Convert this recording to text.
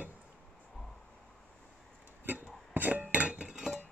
(no speech)